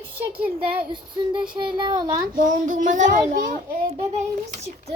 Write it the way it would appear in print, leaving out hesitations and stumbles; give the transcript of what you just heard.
Şu şekilde üstünde şeyler olan Dondurmalar güzel olan. bir bebeğimiz çıktı.